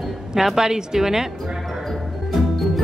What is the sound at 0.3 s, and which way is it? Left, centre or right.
Speech, centre.